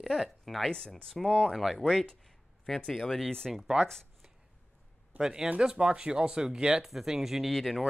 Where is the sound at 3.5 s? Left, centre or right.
Centre.